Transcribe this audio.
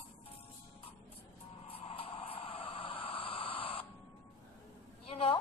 You know?